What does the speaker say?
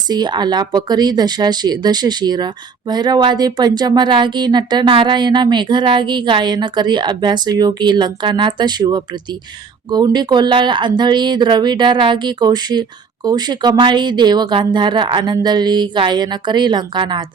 आलाप करी दशशिर. भैरवादी पंचमरागी नटनारायण मेघरागी गायन करी अभ्यासयोगी लंकानाथ शिवप्रती. गौंडी कोल्हाळ आंधळी द्रविडरागी कौशिकमाळी देवगांधार आनंदळी गायन करी लंकानाथ.